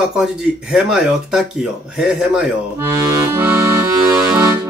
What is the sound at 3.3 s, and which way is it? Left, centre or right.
Accordion, centre.